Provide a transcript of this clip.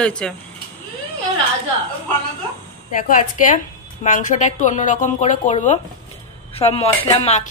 হয়েছে। দেখো আজকে মাংসটা একটু অন্যরকম করে করব, সব মশলা মাখিয়ে।